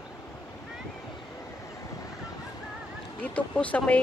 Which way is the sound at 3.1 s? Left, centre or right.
Left.